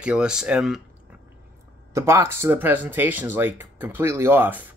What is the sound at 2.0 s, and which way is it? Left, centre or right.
Speech, centre.